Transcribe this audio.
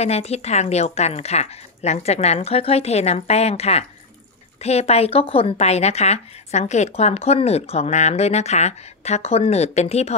ในทิศทางเดียวกันค่ะหลังจากนั้นค่อยๆเทน้ำแป้งค่ะ เทไปก็คนไปนะคะสังเกตความข้นหนืดของน้ำด้วยนะคะถ้าข้นหนืดเป็นที่พอ